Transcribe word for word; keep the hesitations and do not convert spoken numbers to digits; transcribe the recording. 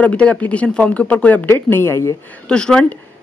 अभी तक application form के ऊपर कोई अपडेट नहीं आई है। तो स्टूडेंट।